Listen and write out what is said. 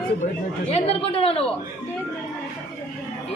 ఏందనుకుంటున్నావు నువ్వు?